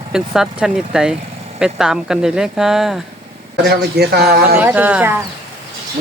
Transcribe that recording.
เป็นสัตว์ชนิดใดไปตามกันได้เลยค่ะ สวัสดีครับเมื่อกี้ครับ สวัสดีค่ะ จ้า